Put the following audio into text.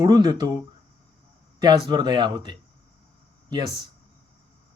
सोडून देतो, त्याचवर दया होते. येस.